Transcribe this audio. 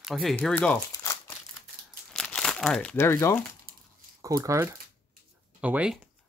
Okay, here we go. All right, there we go. Code card away.